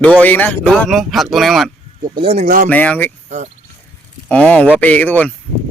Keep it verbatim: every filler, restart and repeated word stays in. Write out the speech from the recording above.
ดูเอาเองนะ ดูนู้หักตรงไหนมัน จบไปแล้วหนึ่งลำ ไหนอ่ะพี่ อ๋อหัวเปกทุกคน